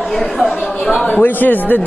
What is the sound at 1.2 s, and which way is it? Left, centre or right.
Speech, left.